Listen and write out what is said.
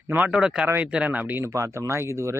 இந்த மாட்டோட கறவை திறன் அப்படின்னு பார்த்தோம்னா இது ஒரு